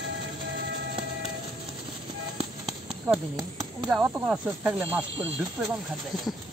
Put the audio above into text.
কদিনই অত কোনো চোখ থাকলে মাছ করে ঢুকবে কোনখান থেকে?